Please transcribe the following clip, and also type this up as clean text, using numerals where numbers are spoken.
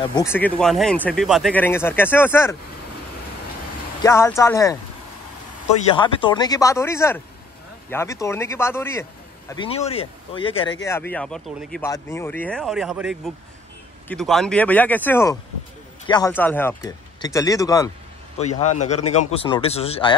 Books की दुकान है, इनसे भी बातें करेंगे। सर कैसे हो सर, क्या हाल चाल है? तो यहाँ भी तोड़ने की बात हो रही है सर? यहाँ भी तोड़ने की बात हो रही है? अभी नहीं हो रही है। तो ये कह रहे हैं कि अभी यहाँ पर तोड़ने की बात नहीं हो रही है। और यहाँ पर एक बुक की दुकान भी है। भैया कैसे हो, क्या हाल चाल है आपके? ठीक चल रही है दुकान? तो यहाँ नगर निगम कुछ नोटिस वोटिस आया?